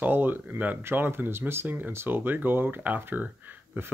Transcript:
Jonathan is missing, and so they go out after the